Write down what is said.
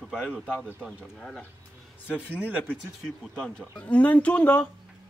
Préparer le tard de Tandja. Voilà. C'est fini les petites filles pour Tandja. Nentunda.